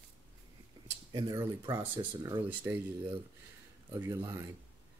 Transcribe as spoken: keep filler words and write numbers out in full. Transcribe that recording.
In the early process and early stages of, of your line.